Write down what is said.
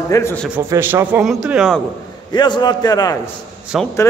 Dele, se você for fechar, forma um triângulo. E as laterais? São três.